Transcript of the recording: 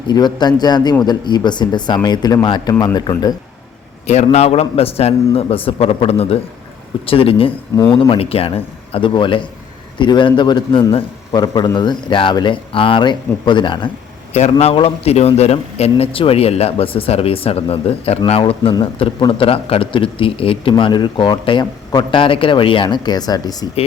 25-ാം തീയതി മുതൽ ഈ ബസ്സിന്റെ സമയത്തിൽ മാറ്റം വന്നിട്ടുണ്ട്. എറണാകുളം ബസ് സ്റ്റാൻഡിൽ നിന്ന് ബസ് പുറപ്പെടുന്നത് ഉച്ചതിരിഞ്ഞ് 3 മണിക്കാണ്. അതുപോലെ തിരുവനന്തപുരത്ത് നിന്ന് പുറപ്പെടുന്നത് രാവിലെ 6:30-നാണ്. എറണാകുളം തിരുവനന്തപുരം NH വഴിയല്ല ബസ് സർവീസ് നടത്തുന്നത്. എറണാകുളത്ത് നിന്ന് തൃപ്പൂണിത്തുറ, കടുത്തുരുത്തി, ഏറ്റുമാനൂർ, കോട്ടയം, കൊട്ടാരക്കര വഴിയാണ് KSRTC.